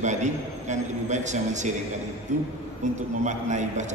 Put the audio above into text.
Pribadi, kan lebih baik saya men-sharingkan itu untuk memaknai baca.